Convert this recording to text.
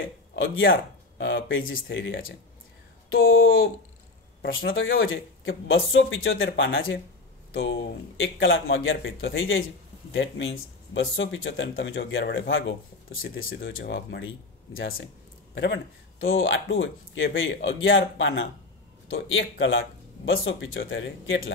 11 pages થઈ રહ્યા છે. તો પ્રશ્ન તો કેવો છે કે 275 પાના છે, તો એક કલાકમાં 11 પેજ તો થઈ જાય છે. That means 275 તમે જો 11 વડે ભાગો તો સીધે સીધો જવાબ મળી જશે, બરાબર ને? તો આટલું હોય કે ભાઈ 11 પાના તો એક કલાક, 275 કેટલા?